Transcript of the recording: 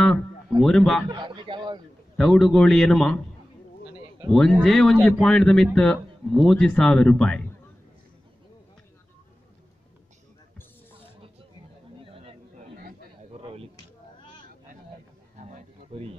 ಒರುಂಬ ತೌಡುಗೋಳಿ ಎನುಮ ಒಂಜೇ ಒಂಜಿ ಪಾಯಿಂಟ್ ಮಿತ್ 3000 ರೂಪಾಯಿ.